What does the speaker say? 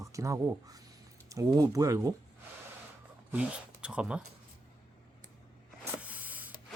같긴 하고. 오, 뭐야 이거? 잠깐만.